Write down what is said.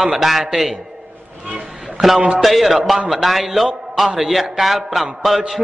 ម្មតាទេ។ ក្នុងផ្ទៃរបស់ម្ដាយលោកអស់រយៈកាល7